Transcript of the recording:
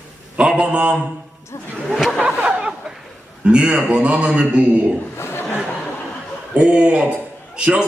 А банан? Ні, банана не було. От, щас.